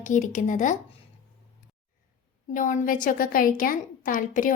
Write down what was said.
ഇരിക്കുന്നത്. നോൺ വെജൊക്കെ കഴിക്കാൻ താല്പര്യം.